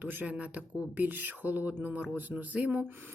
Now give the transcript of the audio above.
Уже на таку більш холодну морозну зиму.